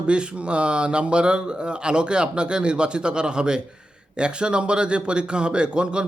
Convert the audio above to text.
20 নম্বরের আলোকে আপনাকে নির্বাচিত করা হবে। 100 নম্বরে যে পরীক্ষা হবে, কোন কোন